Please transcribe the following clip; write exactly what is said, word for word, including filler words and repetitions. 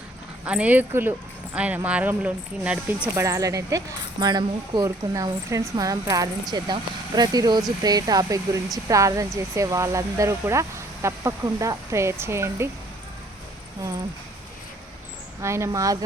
అనేకులు ఆయన మార్గంలోకి నడిపించబడాలని అయితే మనము కోరుకుందాము ఫ్రెండ్స్. మనం ప్రార్థన చేద్దాం. ప్రతిరోజు ప్రేయర్ టాపిక్ గురించి ప్రార్థన చేసే వాళ్ళందరూ కూడా తప్పకుండా ప్రేయర్ చేయండి. ఆయన మార్గం.